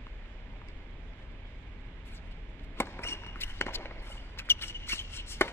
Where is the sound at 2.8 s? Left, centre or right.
Left.